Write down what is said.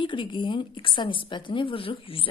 Y-in X-a nisbətini vururuq 100-ə.